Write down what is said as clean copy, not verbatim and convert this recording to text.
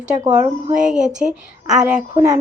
এটা গরম হয়ে গেছে। আর এখন আমি